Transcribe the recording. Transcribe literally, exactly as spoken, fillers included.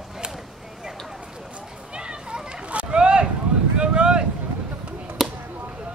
Right! Right!